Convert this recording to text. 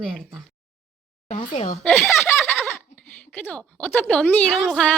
해야겠다. 하세요. 그죠? 어차피 언니 이름으로 가야.